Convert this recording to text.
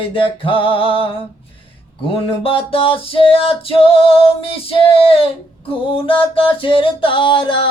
দেখা। কোন বাতাসে আছো মিশে, কোন আকাশের তারা।